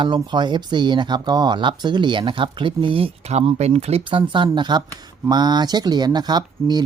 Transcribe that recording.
ลมคอย FC นะครับก็รับซื้อเหรียญนะครับ คลิปนี้ทำเป็นคลิปสั้นๆนะครับ มาเช็คเหรียญนะครับมี